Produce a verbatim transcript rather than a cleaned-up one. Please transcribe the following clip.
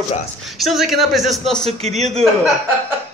Braço. Estamos aqui na presença do nosso querido.